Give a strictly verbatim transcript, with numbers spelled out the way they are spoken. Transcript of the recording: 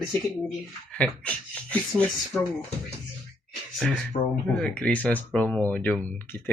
Sikit lagi. Christmas promo. Christmas promo. Christmas promo. Jom kita.